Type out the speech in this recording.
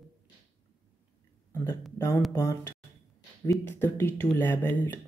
on the down part with 32 labeled.